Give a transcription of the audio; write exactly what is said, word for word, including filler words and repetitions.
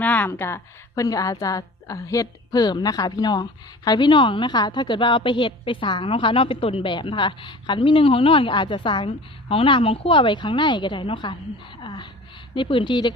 น้ำก็เพิ่นก็อาจจะเอ่อเฮ็ดเพิ่มนะคะ พี่น้องค่ะพี่น้องนะคะ ถ้าเกิดว่าเอาไปเฮ็ดไปสร้างเนาะค่ะเนาะเป็นต้นแบบนะคะขันมีหนึ่งห้องนอนก็อาจจะสร้างห้องน้ำห้องครัวไว้ข้างในก็ได้เนาะค่ะอ่า ในพื้นที่